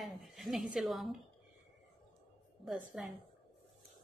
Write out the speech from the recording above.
नहीं सिलवाऊंगी बस फ्रेंड।